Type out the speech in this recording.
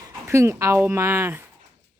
เพิ่งเอามา